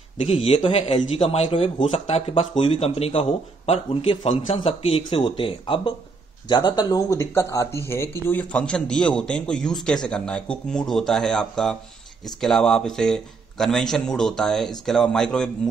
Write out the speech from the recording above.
देखिए ये तो है LG का माइक्रोवेव, हो सकता है आपके पास कोई भी कंपनी का हो, पर उनके फंक्शन सबके एक से होते हैं। अब ज़्यादातर लोगों को दिक्कत आती है कि जो ये फंक्शन दिए होते हैं इनको यूज़ कैसे करना है। कुक मोड होता है आपका, इसके अलावा आप इसे कन्वेंशन मोड होता है, इसके अलावा माइक्रोवेव।